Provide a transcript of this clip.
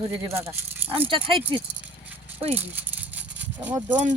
होते ते बघा. आमच्यात आहे तीच पहिली. त्यामुळे दोन.